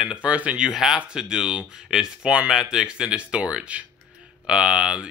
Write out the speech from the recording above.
And the first thing you have to do is format the extended storage.